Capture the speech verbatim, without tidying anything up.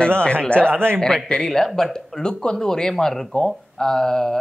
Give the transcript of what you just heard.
தெரியல. அதான் எனக்கு தெரியல. பட் லுக் வந்து ஒரே மாதிரி இருக்கும். ஆஹ்.